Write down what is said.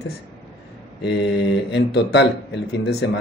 En total, el fin de semana.